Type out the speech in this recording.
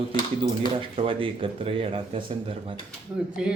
होती की दोन्ही राष्ट्रवादी एकत्र येणार, त्या संदर्भात. ते.